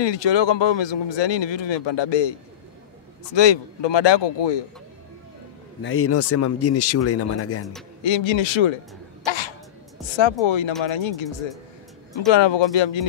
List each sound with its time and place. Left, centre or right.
0.0 s speech: left
3.3 s speech: left
5.8 s speech: left
8.0 s speech: left
9.2 s sneeze: left
10.4 s speech: left
12.3 s speech: left